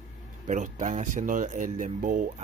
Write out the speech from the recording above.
Pero están haciendo el dembow.